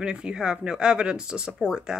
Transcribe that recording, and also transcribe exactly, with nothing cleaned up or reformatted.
Even if you have no evidence to support that.